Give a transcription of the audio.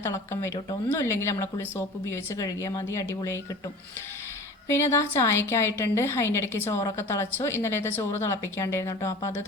തിളക്കം വരും കേട്ടോ. ഒന്നുമില്ലെങ്കിൽ നമ്മളെ കുളി സോപ്പ് ഉപയോഗിച്ച് കഴുകിയാൽ മതി, അടിപൊളിയായി കിട്ടും. പിന്നെ ഇതാ ചായക്കായിട്ടുണ്ട്. അതിന്റെ ഇടയ്ക്ക് ചോറൊക്കെ തിളച്ചു. ഇന്നലത്തെ ചോറ് തിളപ്പിക്കാണ്ടായിരുന്നു കേട്ടോ. അപ്പോൾ അത്